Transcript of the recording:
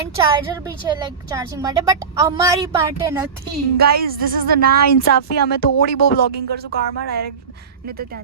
And charger બી છે, like charging માટે, but અમારી માટે નથી. Guys, this is the ના ઇન્સાફી. અમે થોડી બહુ બ્લોગિંગ કરશું કારમાં ડાયરેક્ટ, નહીં તો ત્યાં.